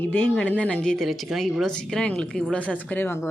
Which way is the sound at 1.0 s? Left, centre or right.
Centre.